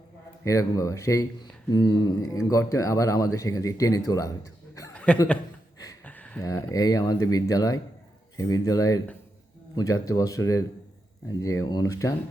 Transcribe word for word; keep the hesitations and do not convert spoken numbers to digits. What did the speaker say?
এরকম ব্যাপার। সেই গর্তে আবার আমাদের সেখান থেকে টেনে তোলা হতো। এই আমাদের বিদ্যালয়, সেই বিদ্যালয়ের পঁচাত্তর বছরের যে অনুষ্ঠান।